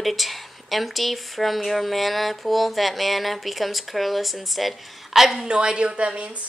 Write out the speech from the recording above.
Empty from your mana pool, that mana becomes colorless instead. I have no idea what that means.